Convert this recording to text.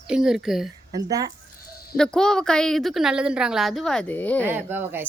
எங்கே இருக்கு? அந்த இந்த கோவக்காய் இதுக்கு நல்லதுன்றாங்களா, அதுவா அது? கோவக்காய்.